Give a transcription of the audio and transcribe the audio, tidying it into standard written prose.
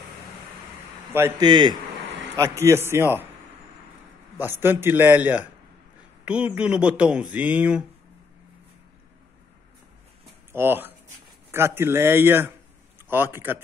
Vai ter aqui assim, ó, bastante lélia, tudo no botãozinho. Ó, catileia, ó que